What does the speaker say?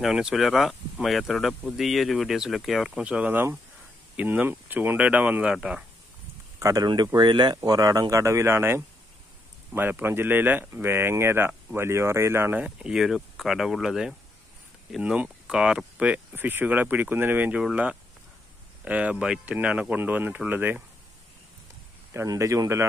ഞാൻ സുലറ മയ്യത്തറുടെ പുതിയൊരു വീഡിയോസിലേക്ക് ഏവർക്കും സ്വാഗതം. ഇന്നും ചൂണ്ടയിടാൻ വന്നതാട്ടാ. കടലുണ്ടിപ്പുഴയിലെ ഒറാടം കടവിലാണ്, മലപ്പുറം ജില്ലയിലെ വേങ്ങര വലിയോറയിലാണ് ഈ ഒരു കടവുള്ളത്. ഇന്നും കാർപ്പ് ഫിഷുകളെ പിടിക്കുന്നതിന് വേണ്ടിയുള്ള ബൈറ്റ് തന്നെയാണ് കൊണ്ടുവന്നിട്ടുള്ളത്. രണ്ട് ചൂണ്ടലാണ്.